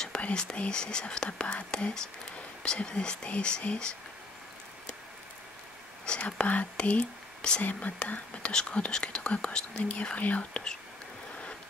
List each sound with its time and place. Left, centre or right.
0.3 s speech: left
6.0 s speech: left
7.6 s speech: left
10.1 s speech: left